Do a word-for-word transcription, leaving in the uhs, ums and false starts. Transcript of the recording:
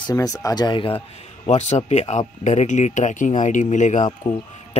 S M S आ जाएगा। WhatsApp पे आप directly tracking I D मिलेगा आपको।